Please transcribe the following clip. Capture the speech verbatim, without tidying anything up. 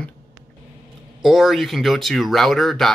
Or you can go to router dot.